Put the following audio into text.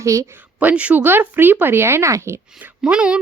आहे, पण sugar free पर्याय नाही. म्हणून.